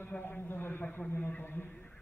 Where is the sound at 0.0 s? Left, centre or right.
Left.